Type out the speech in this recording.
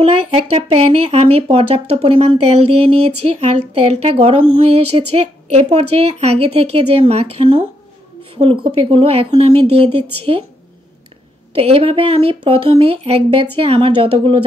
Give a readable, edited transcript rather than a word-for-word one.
চুলায় একটা প্যানে আমি পর্যাপ্ত পরিমাণ তেল দিয়ে নিয়েছি আর তেলটা গরম হয়ে এসেছে। এ পর্যায়ে আগে থেকে যে মাখানো ফুলকপিগুলো এখন আমি দিয়ে দিচ্ছি। তো এভাবে আমি প্রথমে এক ব্যাচে আমার যতগুলো